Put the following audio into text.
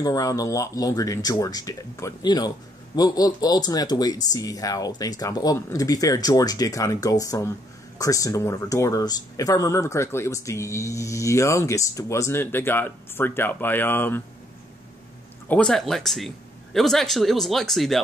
Around a lot longer than George did. But, you know, we'll ultimately have to wait and see how things come. But, well, to be fair, George did kind of go from Kristen to one of her daughters. If I remember correctly, it was the youngest, wasn't it, that got freaked out by, or was that Lexi? It was Lexi that